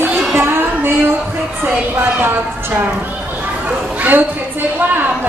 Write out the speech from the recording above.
და მეოთხე ცეკვა დაგვრჩა. მეოთხე ცეკვა.